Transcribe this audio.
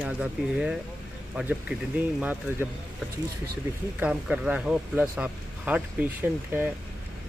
आ जाती है। और जब किडनी मात्र जब 25% ही काम कर रहा हो, प्लस आप हार्ट पेशेंट हैं।